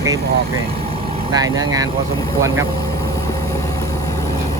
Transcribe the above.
เต็มออกเลย ได้เนื้องานพอสมควรครับ